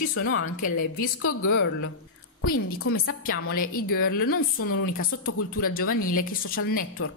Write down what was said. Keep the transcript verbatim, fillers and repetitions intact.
Ci sono anche le V S C O Girl. Quindi, come sappiamo, le e-girl non sono l'unica sottocultura giovanile che i social network.